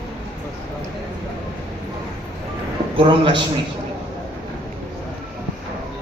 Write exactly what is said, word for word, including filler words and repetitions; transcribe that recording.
Gurram Lakshmi.